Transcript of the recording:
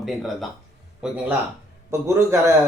அப்படின்றது தான். ஓகேங்களா? இப்போ குரு